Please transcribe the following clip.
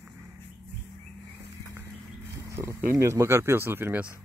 Să-l filmez, măcar pe el să-l filmez.